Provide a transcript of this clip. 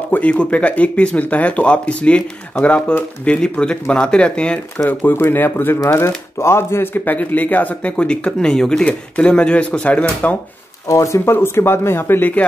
आपको 1 रुपये का एक पीस मिलता है। तो आप इसलिए अगर आप डेली प्रोजेक्ट बनाते रहते हैं, कोई कोई नया प्रोजेक्ट बनाते हैं, तो आप जो है इसके पैकेट लेके आ सकते हैं, कोई दिक्कत नहीं होगी, ठीक है। चलिए मैं जो है इसको साइड में रखता हूँ और सिंपल उसके बाद मैं यहाँ पे लेके